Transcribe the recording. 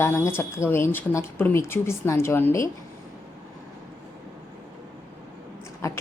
నిదానంగా చక్కగా వేయించుకున్నాక ఇప్పుడు మీకు చూపిస్తున్నాను చూడండి.